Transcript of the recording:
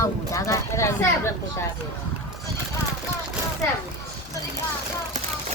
Uda ga.